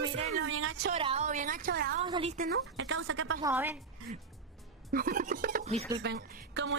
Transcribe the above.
Mírenlo, bien achorado saliste, ¿no? ¿Qué causa? ¿Qué pasó? A ver. Disculpen, como